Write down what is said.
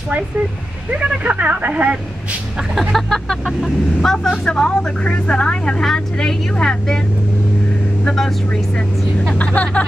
Slice it, you're gonna come out ahead. Well, folks, of all the crews that I have had today, you have been the most recent.